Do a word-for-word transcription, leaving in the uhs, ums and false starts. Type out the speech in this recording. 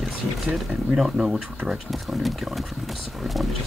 Yes, he did, and we don't know which direction he's going to be going from here, so we're going to just